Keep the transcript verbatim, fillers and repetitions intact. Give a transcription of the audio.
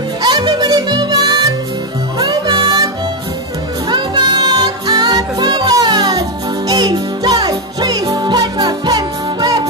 Everybody move on! Move on! Move on and forward! Un, dau, tri, pedwar, pump, chwech.